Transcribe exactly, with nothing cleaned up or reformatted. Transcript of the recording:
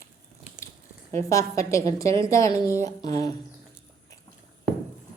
ഒരു പെർഫെക്റ്റ് ചിലതാണെങ്കിൽ ആ.